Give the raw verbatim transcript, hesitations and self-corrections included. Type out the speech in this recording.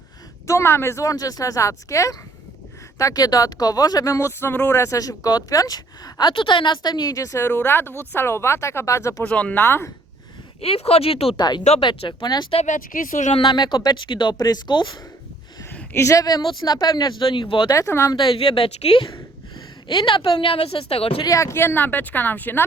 Tu mamy złącze strażackie, takie dodatkowo, żeby móc tą rurę sobie szybko odpiąć. A tutaj następnie idzie sobie rura dwucalowa, taka bardzo porządna. I wchodzi tutaj do beczek, ponieważ te beczki służą nam jako beczki do oprysków. I żeby móc napełniać do nich wodę, to mamy tutaj dwie beczki. I napełniamy sobie z tego, czyli jak jedna beczka nam się